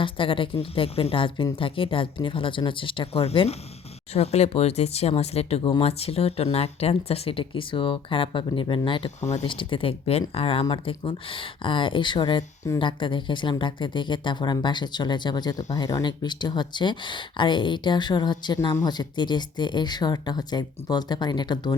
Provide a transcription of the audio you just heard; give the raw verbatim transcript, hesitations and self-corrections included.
রাস্তাঘাটে কিন্তু দেখবেন ডাস্টবিন থাকে, ডাস্টবিনে ফেলার জন্য চেষ্টা করবেন। সকালে পোস্ট দিচ্ছি, আমার ছেলে একটু ঘুমাচ্ছিল, একটু নাক টানছে, সেটা কিছু খারাপভাবে নেবেন না, এটা ক্ষমা দৃষ্টিতে দেখবেন। আর আমার দেখুন এই শহরে ডাক্তার দেখিয়েছিলাম, ডাক্তার দেখে তারপর আমি বাসায় চলে যাবো, যেহেতু বাইরে অনেক বৃষ্টি হচ্ছে। আর এইটা শহর হচ্ছে, নাম হচ্ছে তিরিশতে। এই শহরটা হচ্ছে বলতে পারি না একটা।